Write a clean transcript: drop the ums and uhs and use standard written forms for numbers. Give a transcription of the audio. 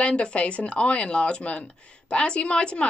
Slender face and eye enlargement. But as you might imagine,